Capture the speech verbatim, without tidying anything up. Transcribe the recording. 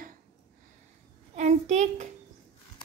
And take.